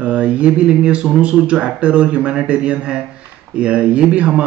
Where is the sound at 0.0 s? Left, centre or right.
Centre.